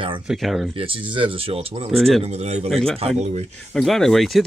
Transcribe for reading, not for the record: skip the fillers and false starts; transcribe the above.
For Karen. Yeah, she deserves a shorter one. I was struggling with an overlength paddle, are we? I'm glad I waited.